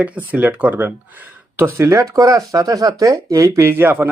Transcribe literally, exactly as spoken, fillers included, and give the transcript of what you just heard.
থেকে সিলেক্ট করবেন। তো সিলেক্ট করার সাথে সাথে এই পেজে আপনার।